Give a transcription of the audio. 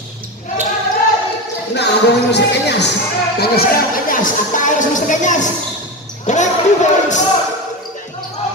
Naagaw mo sa Kanyas. Kanyas lang, Kanyas. At tayo sa Mr. Kanyas. Correct, 2 points.